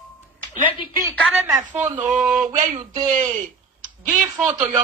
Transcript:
Lady P, carry my phone, oh, where you dey? Give phone to your